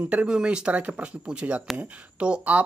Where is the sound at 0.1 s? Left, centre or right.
Centre.